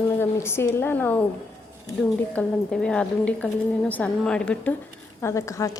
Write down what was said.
ನಮಗೆ ಮಿಕ್ಸಿ ಇಲ್ಲ, ನಾವು ದುಂಡಿ ಕಲ್ಲು ಅಂತೀವಿ. ಆ ದುಂಡಿ ಕಲ್ಲನ್ನೇನು ಸಣ್ಣ ಮಾಡಿಬಿಟ್ಟು ಅದಕ್ಕೆ ಹಾಕಿ.